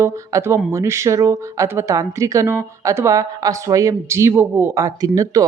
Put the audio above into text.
ಅಥವಾ ಮನುಷ್ಯರು ಅಥವಾ ತಾಂತ್ರಿಕನೋ ಅಥವಾ ಆ ಸ್ವಯಂ ಜೀವವು ಆ ತಿನ್ನುತ್ತೋ.